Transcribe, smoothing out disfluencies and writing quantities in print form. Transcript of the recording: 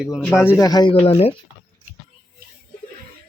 বাজি দেখাই গোলানের।